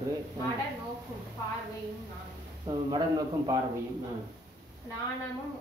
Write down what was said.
மட நோக்கும் பார்வையும் நாணமும். மட நோக்கும் பார்வையும். நாணமும்.